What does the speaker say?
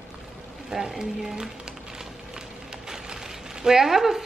That in here. Wait, I have a